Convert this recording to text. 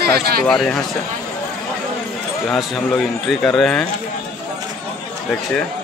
First द्वार यहाँ से हम लोग एंट्री कर रहे हैं। देखिए।